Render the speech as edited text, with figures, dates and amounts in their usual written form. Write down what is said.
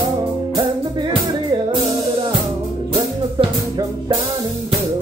And the beauty of it all is when the sun comes shining through.